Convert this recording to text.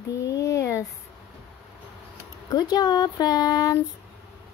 This. Good job, friends.